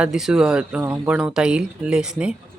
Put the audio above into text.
बनवता येईल लेसने.